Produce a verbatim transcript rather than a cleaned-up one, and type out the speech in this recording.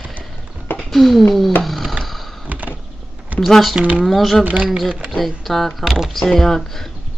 Uff. Właśnie, może będzie tutaj taka opcja jak.